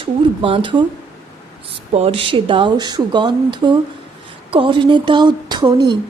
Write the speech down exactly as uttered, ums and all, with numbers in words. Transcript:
সুর বাঁধো, স্পর্শে দাও সুগন্ধ, কর্ণে দাও ধ্বনি।